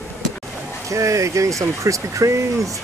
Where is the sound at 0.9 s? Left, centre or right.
Right.